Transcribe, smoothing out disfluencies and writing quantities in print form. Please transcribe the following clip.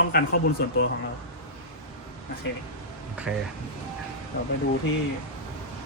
ป้องกันข้อมูลส่วนตัวของเรา โอเค โอเค เราไปดูที่